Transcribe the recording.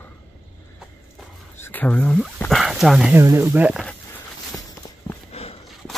Just carry on down here a little bit.